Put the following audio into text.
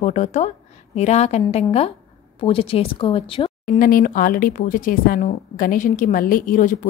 ఫోటోతో నిరాకంఠంగా పూజ చేసుకోవచ్చు. నిన్న నేను ఆల్రెడీ పూజ చేశాను. గణేషునికి మళ్ళీ ఈరోజు.